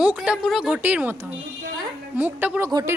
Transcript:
মুখটা পুরো ঘটির মতন, মুখটা পুরো ঘটির।